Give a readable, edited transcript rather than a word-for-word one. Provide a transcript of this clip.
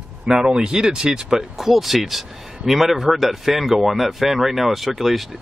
Not only heated seats, but cooled seats. And you might have heard that fan go on. That fan right now is